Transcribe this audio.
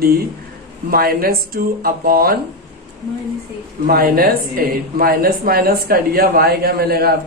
D -2 upon -8, minus minus cut गया, Y क्या मिलेगा?